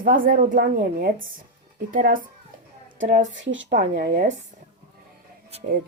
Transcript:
2-0 dla Niemiec. I teraz Hiszpania jest.